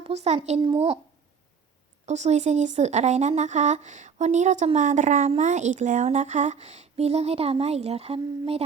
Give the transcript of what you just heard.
พุซันเอ็นมุ อุซุยเซนิสึอะไรนั่นนะคะ วันนี้เราจะมาดราม่าอีกแล้วนะคะ มีเรื่องให้ดราม่าอีกแล้วถ้าไม่ด